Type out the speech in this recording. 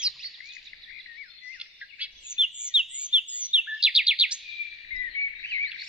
(no speech)